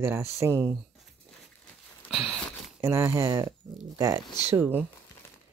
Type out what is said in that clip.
That I seen. And I have got two.